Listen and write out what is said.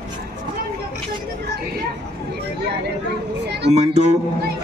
Memento.